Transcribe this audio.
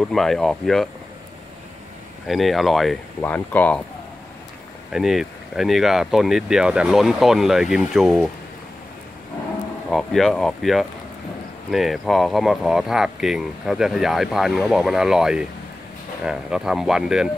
ชุดใหม่ออกเยอะ ไอ้นี่อร่อยหวานกรอบ ไอ้นี่ก็ต้นนิดเดียวแต่ล้นต้นเลยกิมจู ออกเยอะออกเยอะ นี่พ่อเขามาขอทาบกิ่งเขาจะขยายพันธุ์เขาบอกมันอร่อย ก็ทำวันเดือน